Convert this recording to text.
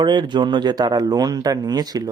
জন্য যে তারা লোনটা নিয়েছিল।